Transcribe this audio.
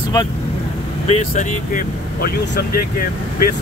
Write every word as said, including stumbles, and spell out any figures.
वक्त बेसरी के और यूँ समझे कि।